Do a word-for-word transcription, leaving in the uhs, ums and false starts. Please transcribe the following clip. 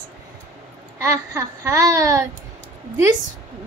Ha ha ha. This.